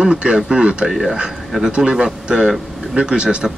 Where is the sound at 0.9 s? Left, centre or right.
Centre.